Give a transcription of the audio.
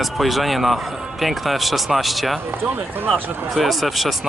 Spojrzenie na piękne F-16. Tu jest F-16.